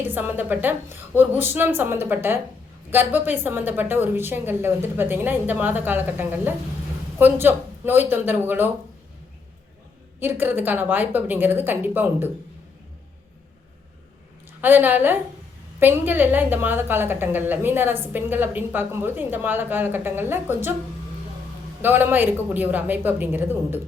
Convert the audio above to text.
சம்மந்தப்பட்ட ஒரு உஷ்ணம் சம்மந்தப்பட்ட கர்ப்பப்பை சம்மந்தப்பட்ட ஒரு விஷயங்களில் வந்துட்டு பார்த்திங்கன்னா இந்த மாத காலகட்டங்களில் கொஞ்சம் நோய் தொந்தரவுகளோ இருக்கிறதுக்கான வாய்ப்பு அப்படிங்கிறது கண்டிப்பாக உண்டு. அதனால் பெண்கள் எல்லாம் இந்த மாத காலகட்டங்களில் மீனராசி பெண்கள் அப்படின்னு பார்க்கும்போது இந்த மாத காலகட்டங்களில் கொஞ்சம் கவனமாக இருக்கக்கூடிய ஒரு அமைப்பு அப்படிங்கிறது உண்டு.